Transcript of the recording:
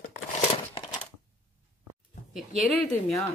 예를 들면.